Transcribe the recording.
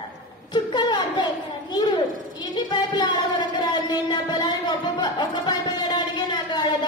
చుక్కలు పడతాయి ఇక్కడ నీరు. ఇన్ని పైపులు ఆడగొరకరాదు. నేను నా పొలానికి ఒక పైపు వేయడానికి నాకు ఆడ.